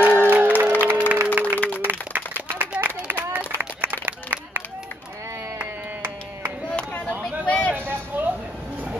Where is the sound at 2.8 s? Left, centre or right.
Right.